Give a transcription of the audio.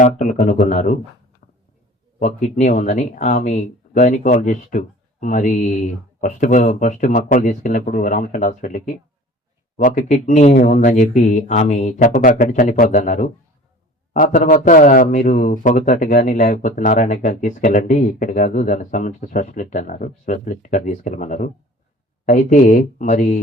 డాక్టర్లు కనుగొన్నారు ఒక కిడ్నీ ఉందని. ఆమె గైనకాలజిస్టు మరి ఫస్ట్ మక్కలు తీసుకెళ్ళినప్పుడు రామచంద్ర హాస్పిటల్కి ఒక కిడ్నీ ఉందని చెప్పి ఆమె చెప్పబాకండి చనిపోద్దన్నారు. ఆ తర్వాత మీరు పొగతాట కానీ లేకపోతే నారాయణ కానీ తీసుకెళ్ళండి, ఇక్కడ కాదు దానికి సంబంధించిన స్పెషలిస్ట్ అన్నారు. స్పెషలిస్ట్ గారు తీసుకెళ్ళమన్నారు. అయితే మరి.